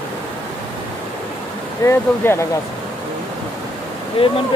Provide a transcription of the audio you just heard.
ए, जल्दी आना। ए, मन।